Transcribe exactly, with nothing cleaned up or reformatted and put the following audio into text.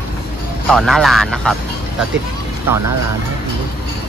ต่อหน้าร้านนะครับจะติดต่อหน้าร้านให้ดู